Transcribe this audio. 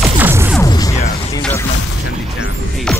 Yeah, Team Deathmatch can be 10. Halo.